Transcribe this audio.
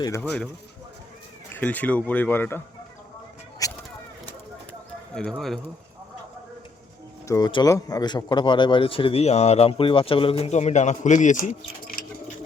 এই দেখো, এই দেখো, খেলছিল উপরে এই পায়রাটা। এই দেখো, এই দেখো। তো চলো আগে সব কটা পায়রায় বাইরে ছেড়ে দিই। আর রামপুরির বাচ্চাগুলো কিন্তু আমি ডানা খুলে দিয়েছি।